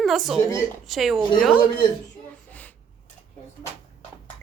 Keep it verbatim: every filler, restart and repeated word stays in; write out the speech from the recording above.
Nasıl Size bir şey Şey oluyor? olabilir. Şurası. Şurası bak.